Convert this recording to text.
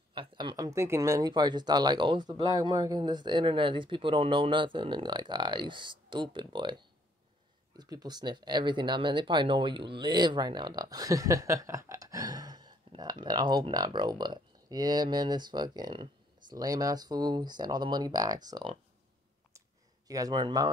I'm thinking, man, he probably just thought like, oh, it's the black market, this is the internet, these people don't know nothing. And like, ah, you stupid boy. These people sniff everything now, man. They probably know where you live right now, dog. Nah, man, I hope not, bro. But yeah, man, this lame ass fool sent all the money back. So if you guys were in